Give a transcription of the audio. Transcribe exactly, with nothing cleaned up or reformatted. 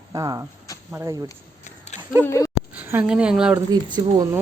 ആ, നമ്മുടെ കൈ പിടിച്ച്. അങ്ങനെ ഞങ്ങൾ അവിടുന്ന് തിരിച്ചു പോന്നു.